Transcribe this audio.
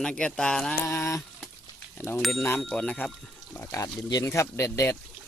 น้องแก้วตานะ ให้น้องเล่นน้ำก่อนนะครับ อากาศเย็นๆครับ แดดๆ